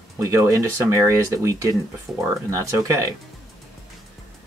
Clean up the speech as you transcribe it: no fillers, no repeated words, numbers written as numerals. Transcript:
We go into some areas that we didn't before, and that's okay.